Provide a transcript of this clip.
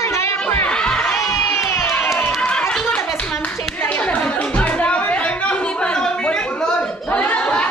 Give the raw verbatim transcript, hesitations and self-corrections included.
Diaper. Ati ko na ba si Mami change diaper? Hindi pa. Wala.